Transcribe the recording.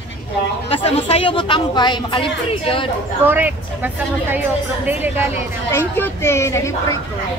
Basta mo sayo mo tambay, makalibre gyud. Correct. Basta mo sayo, pero dili gali na. Thank you, te. Nalibre ko.